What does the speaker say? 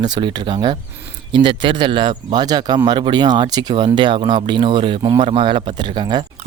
சொல்லிட்டு இருக்காங்க. இந்த தேர்தலில் பாஜக மறுபடியும் ஆட்சிக்கு வந்தே ஆகணும் அப்படின்னு ஒரு மும்முரமாக வேலை பார்த்துட்ருக்காங்க.